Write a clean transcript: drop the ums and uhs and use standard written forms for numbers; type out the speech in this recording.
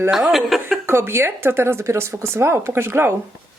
Kobieto, teraz dopiero sfokusowało. Pokaż glow.